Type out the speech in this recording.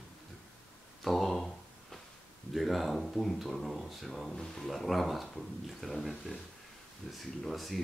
Todo llega a un punto, ¿no? Se va uno por las ramas, por literalmente decirlo así.